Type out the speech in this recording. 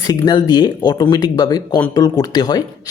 Signal দিয়ে অটোমেটিকভাবে control করতে হয়।